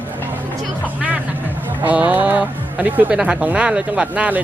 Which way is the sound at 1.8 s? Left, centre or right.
Right.